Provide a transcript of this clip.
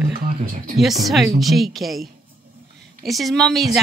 The clock. It was like 2:30 You're so something. cheeky. This is Mummy's.